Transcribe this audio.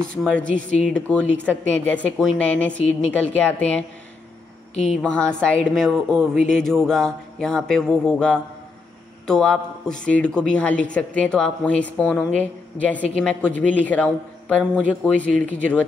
जिस मर्जी सीड को लिख सकते हैं। जैसे कोई नए नए सीड निकल के आते हैं कि वहाँ साइड में वो विलेज होगा, यहाँ पे वो होगा, तो आप उस सीड को भी यहाँ लिख सकते हैं, तो आप वहीं स्पॉन होंगे। जैसे कि मैं कुछ भी लिख रहा हूँ पर मुझे कोई सीड की ज़रूरत।